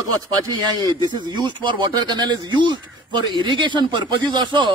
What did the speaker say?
वचपाची हें, this is used for water canal is used for irrigation purposes असो.